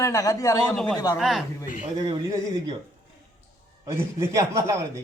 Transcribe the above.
টাকা দিয়ে আর মুখে দিয়ে বার। ওই দেখে উলি হয়েছে, দেখিও, ওই দেখি দেখি, আমার দেখি।